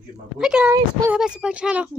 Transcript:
Hi guys, welcome back to my channel.